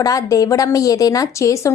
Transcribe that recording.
దేవుడమ్మ ఏదైనా చేసు.